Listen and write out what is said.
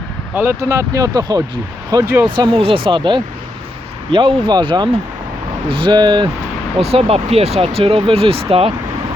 Ale to nawet nie o to chodzi. Chodzi o samą zasadę. Ja uważam, że osoba piesza czy rowerzysta